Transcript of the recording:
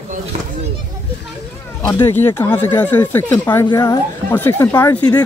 और देखिए कहाँ से कैसे सेक्शन पाइप गया है और सेक्शन पाइप सीधे।